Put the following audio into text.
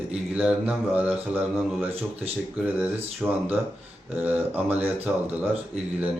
İlgilerinden ve alakalarından dolayı çok teşekkür ederiz. Şu anda ameliyatı aldılar, ilgileniyor.